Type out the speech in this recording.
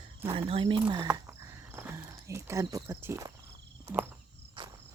หมาน้อยไม่มา เหตุการณ์ปกติ